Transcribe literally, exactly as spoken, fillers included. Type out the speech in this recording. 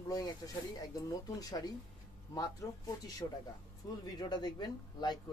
Blowing একটা শাড়ি, একদম নতুন শাড়ি, মাত্র পঁচিশশো টাকা। ফুল ভিডিওটা দেখবেন, লাইক।